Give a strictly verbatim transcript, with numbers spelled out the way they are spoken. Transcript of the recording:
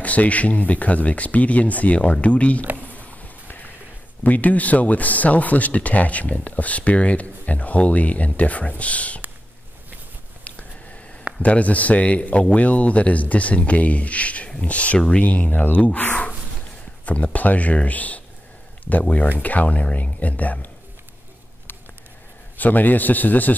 Relaxation because of expediency or duty. We do so with selfless detachment of spirit and holy indifference. That is to say, a will that is disengaged and serene, aloof from the pleasures that we are encountering in them. So, my dear sisters, this is